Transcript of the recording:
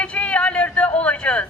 Yerlerde olacağız.